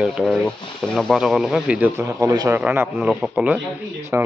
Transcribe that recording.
আৰু ধন্যবাদ সকলোকে ভিডিঅ'টো শেষলৈ চোৱাৰ কাৰণে। আপোনালোক সকলোৱে।